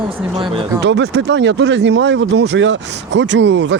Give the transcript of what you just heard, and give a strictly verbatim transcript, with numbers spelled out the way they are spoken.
Знімаємо на камеру. То без питань, я теж знімаю, тому що я хочу.